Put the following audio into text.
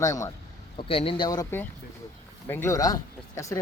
ಚೆನ್ನಾಗಿ ಮಾಡಿ. ಓಕೆ, ನಿಂದು ಯಾವೂರಪ್ಪಿ? ಬೆಂಗಳೂರಾ? ಹೆಸರು?